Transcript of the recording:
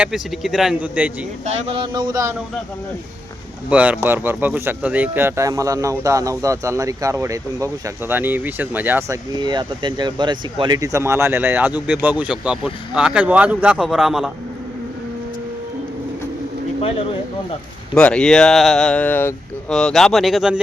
Capacity किती राहील दूध द्यायची? टायमाला 9-10 9-10 चालणारी. बर बर बर बघू शकतात, एक टायमाला 9-10 9-10 चालणारी कारवड आहे, तुम्ही बघू शकतात. आणि विशेष म्हणजे असा की आता त्यांच्याकडे बऱ्याचशी क्वालिटीचा माल आलेला आहे. अजून बी बघू शकतो आपण. आकाश भाऊ, अजून दाखवा बरं आम्हाला. ही पहिलं रो आहे, दोन दात. बरं, गाभण आहे का?